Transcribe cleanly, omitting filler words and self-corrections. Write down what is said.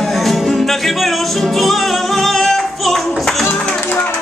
Na ribeira ou junto à fonte.